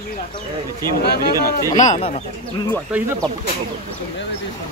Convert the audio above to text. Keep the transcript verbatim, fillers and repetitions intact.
అన్నా అన్నా అన్నా. నువ్వు అట్లా ఇదే.